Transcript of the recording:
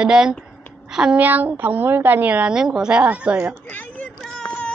오늘은 함양박물관이라는 곳에 왔어요.